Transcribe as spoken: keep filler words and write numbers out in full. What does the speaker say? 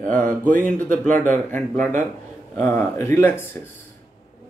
uh, going into the bladder and bladder uh, relaxes.